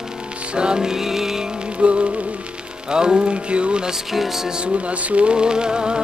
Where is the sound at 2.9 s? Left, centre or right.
Right.